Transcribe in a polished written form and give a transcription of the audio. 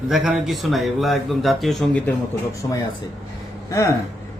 দেখানোর কিছু নাই, এগুলা একদম জাতীয় সঙ্গীতের মতো সব সময় আছে। হ্যাঁ।